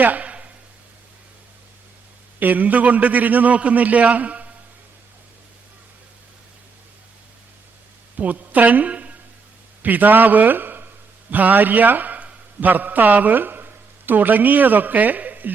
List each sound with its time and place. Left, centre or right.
0.0 s a sound: right
2.4 s a man's voice: right
8.1 s a woman's voice: right
9.8 s a man's voice: right